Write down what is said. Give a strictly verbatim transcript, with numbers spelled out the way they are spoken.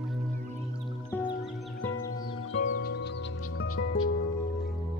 (no speech)